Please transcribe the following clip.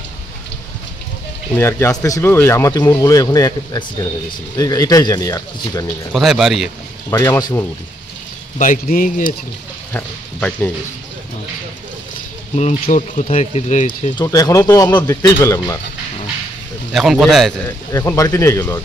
উনি আর কি আসতেছিল, ওই আমাতি মোড় বলে ওখানে এক অ্যাক্সিডেন্ট হয়ে গেছিল। এটাই জানি, আর কিছু জানি না। কোথায় বাড়ি? বাড়ি আমার শিমুলগুড়ি। বাইক নিয়ে গিয়েছিল? হ্যাঁ, বাইক নিয়ে গেছি। বললাম চোট কোথায় কি লেগেছে? চোট এখনও তো আমরা দেখতেই পেলাম না। এখন কোথায় আছে? এখন বাড়িতে নিয়ে গেল।